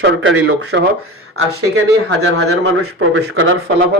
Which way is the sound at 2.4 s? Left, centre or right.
Right.